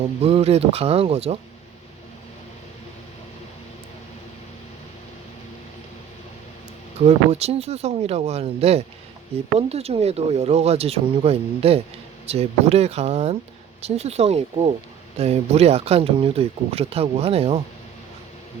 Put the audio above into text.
물에도 강한 거죠. 그걸 보고 친수성이라고 하는데, 이 본드 중에도 여러 가지 종류가 있는데 이제 물에 강한 친수성이 있고 그다음에 물에 약한 종류도 있고 그렇다고 하네요.